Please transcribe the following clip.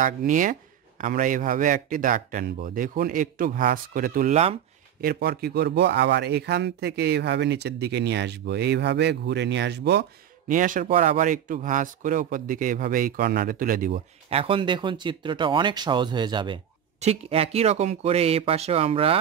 দাগ নিয়ে আমরা এভাবে একটি দাগ টানবো। দেখুন একটু ভাঁজ করে তুললাম। এরপর কি করব, আবার এখান থেকে এইভাবে নিচের দিকে নিয়ে আসব, এইভাবে ঘুরে নিয়ে আসব। নিয়ে আসার পর আবার একটু ভাঁজ করে উপর দিকে এভাবে এই কর্নারে তুলে দিব। এখন দেখুন চিত্রটা অনেক সহজ হয়ে যাবে। ঠিক একই রকম করে এই পাশেও আমরা